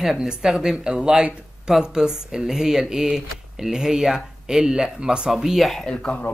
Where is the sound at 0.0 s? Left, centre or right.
Centre.